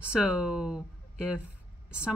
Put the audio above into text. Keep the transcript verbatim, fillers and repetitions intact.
So if some